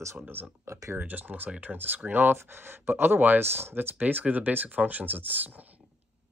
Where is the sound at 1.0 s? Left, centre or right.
Right.